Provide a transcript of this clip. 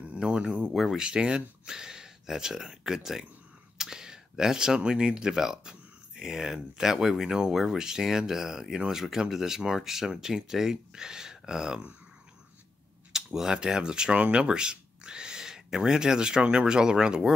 Knowing where we stand, that's a good thing. That's something we need to develop. And that way we know where we stand, as we come to this March 17th date. We'll have to have the strong numbers. And we're going to have to have the strong numbers all around the world.